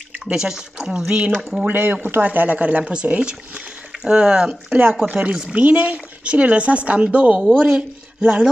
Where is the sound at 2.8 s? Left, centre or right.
Right.